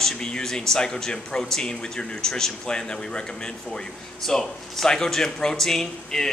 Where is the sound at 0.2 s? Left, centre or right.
Centre.